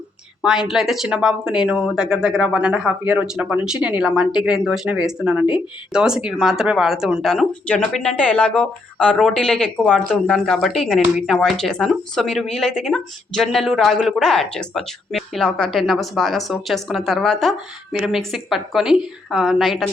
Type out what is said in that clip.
మా ఇంట్లో అయితే చిన్న బాబుకు నేను దగ్గర దగ్గర 1.5 ఇయర్ వచ్చినప్పటి నుంచి నేను ఇలా మల్టీగ్రెయిన్ దోశనే వేస్తున్నానండి. దోశకి ఇవి మాత్రమే వాడుతూ ఉంటాను. జొన్నపిండి అంటే ఎలాగో రోటీలేకి ఎక్కువ వాడుతూ ఉంటాను కాబట్టి ఇంకా నేను వీటిని అవాయిడ్ చేశాను. సో మీరు వీలైతే కనుక జొన్నలు, రాగులు కూడా యాడ్ చేసుకోవచ్చు. ఇలా ఒక 10 అవర్స్ బాగా సోక్ చేసుకున్న తర్వాత మీరు మిక్సీకి పట్టుకొని నైట్.